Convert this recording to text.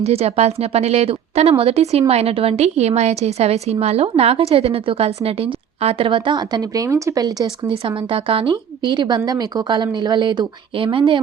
చెప్పాల్సిన పని లేదు. తన మొదటి సినిమా అయినటువంటి ఏమాయ చేసావే సినిమాలో నాగ చైతన్యతో కలిసి నటించి ఆ తర్వాత అతన్ని ప్రేమించి పెళ్లి చేసుకుంది సమంత. కానీ వీరి బంధం ఎక్కువ కాలం నిలవలేదు. ఏమైంది?